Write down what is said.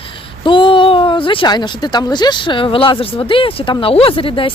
То, звичайно, що ти там лежиш, вилазиш з води, чи там на озері десь.